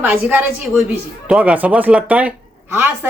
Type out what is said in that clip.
भाजी करायची गोबीची. तो घासा बसला का काय? हा.